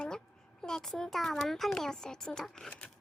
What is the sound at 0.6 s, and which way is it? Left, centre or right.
A child's voice, centre.